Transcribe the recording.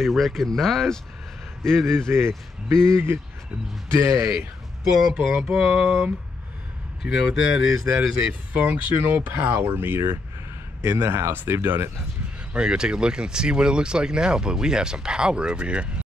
Recognize it is a big day. Bum, bum, bum. If you know what that is, that is a functional power meter in the house. They've done it. We're gonna go take a look and see what it looks like now, but we have some power over here.